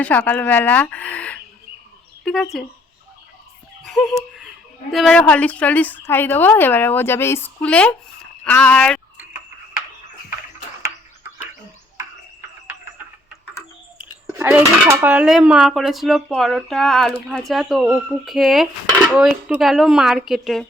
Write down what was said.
সকালবেলা, ঠিক আছে। তো এবারে হরলিক্স টলিক্স খাইয়ে দেবো, এবারে ও যাবে স্কুলে। আর আর এই যে সকালে মা করেছিল পরোটা আলু ভাজা, তো অপু খেয়ে ও একটু গেল মার্কেটে।